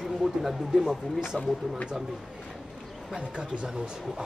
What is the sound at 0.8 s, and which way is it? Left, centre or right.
Speech, centre.